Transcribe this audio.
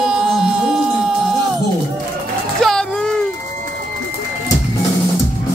Nos reúne, carajo.